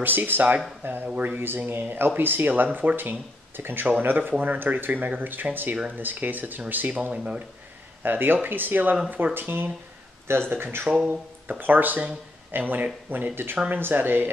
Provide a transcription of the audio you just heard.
Receive side, we're using an LPC1114 to control another 433 megahertz transceiver. In this case, it's in receive only mode. The LPC1114 does the control, the parsing, and when it determines that a